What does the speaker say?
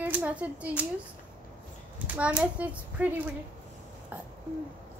Method to use. My method's pretty weird.